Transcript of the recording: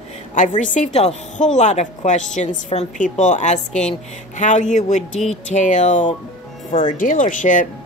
I've received a whole lot of questions from people asking how you would detail for a dealership.